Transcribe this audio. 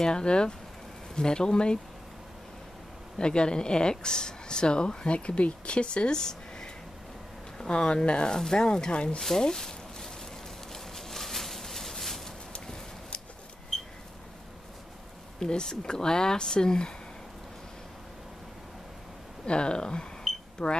Out of metal, maybe. I got an X, so that could be kisses on Valentine's Day. This glass and brass.